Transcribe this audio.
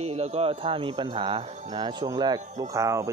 แล้วก็ถ้ามีปัญหานะช่วงแรกลูกค้าเอาไป